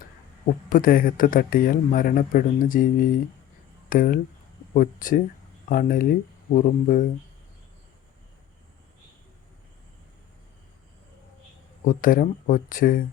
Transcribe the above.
ഉപ്പ് ദേഹത്ത് തട്ടിയാൽ മരണപ്പെടുന്ന ജീവി? തേൾ, ഒച്ച്, അണലി, ഉറുമ്പ്. ഉത്തരം ഒച്ച്.